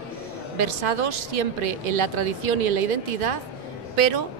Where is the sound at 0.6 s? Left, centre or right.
Right.